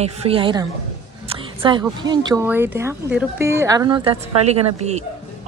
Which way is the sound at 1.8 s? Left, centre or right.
Centre.